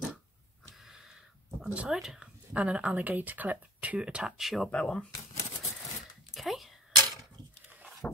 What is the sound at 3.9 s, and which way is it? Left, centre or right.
Speech, centre.